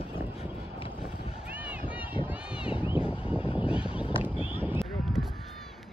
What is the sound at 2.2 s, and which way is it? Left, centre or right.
Run, centre.